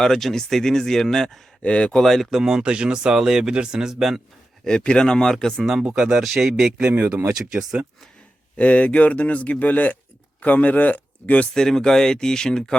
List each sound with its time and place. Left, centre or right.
0.0 s speech: centre
1.6 s speech: left
2.0 s speech: centre
2.3 s speech: centre
4.8 s speech: centre
6.0 s speech: centre
6.2 s speech: centre
6.9 s speech: right
7.3 s speech: centre
8.5 s speech: left
11.5 s speech: centre